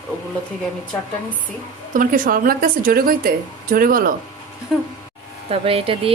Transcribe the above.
ওগুলো থেকে আমি 4টা নিচ্ছি। তোমার কি শরম লাগতেছে জোরে কইতে? জোরে বলো। তারপরে এটা দিয়ে।